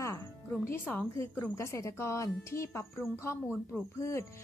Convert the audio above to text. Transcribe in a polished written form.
กลุ่มที่ 2 คือกลุ่มเกษตรกรที่ปรับปรุงข้อมูลปลูกพืช